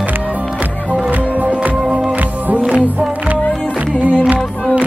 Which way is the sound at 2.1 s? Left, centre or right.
Right.